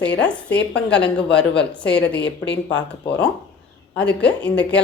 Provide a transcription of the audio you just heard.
செய்கிற சேப்பங்கிழங்கு வறுவல் செய்கிறது எப்படின்னு பார்க்க போகிறோம். அதுக்கு இந்த